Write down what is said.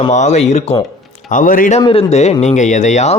இருக்கும். அவரிடமிருந்து நீங்கள் எதையாவது